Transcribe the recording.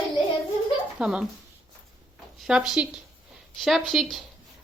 Tamam. Şapşik. Şapşik.